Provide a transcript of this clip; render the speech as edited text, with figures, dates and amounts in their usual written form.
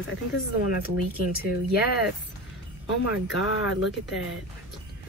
I think this is the one that's leaking too. Yes. Oh my God, look at that.